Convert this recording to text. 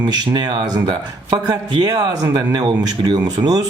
N ağzında. Fakat Y ağzında ne olmuş biliyor musunuz?